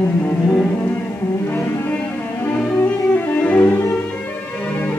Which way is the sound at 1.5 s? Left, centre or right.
Left.